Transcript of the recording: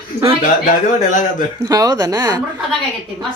ದಾದಿ dialogue ಅದು. ಹೌದನ? ಅಮೃತದಾಗ ಆಗೈತಿ. ಮಸ್ತ್.